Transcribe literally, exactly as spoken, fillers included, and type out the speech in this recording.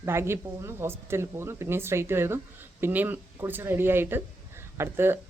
ബാങ്കിൽ പോകുന്നു, ഹോസ്പിറ്റലിൽ പോകുന്നു, പിന്നെയും സ്ട്രൈറ്റ് വരുന്നു, പിന്നെയും കുളിച്ച് റെഡിയായിട്ട് അടുത്ത്.